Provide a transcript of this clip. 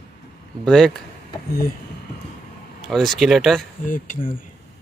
Break ये और escalator एक किनारे।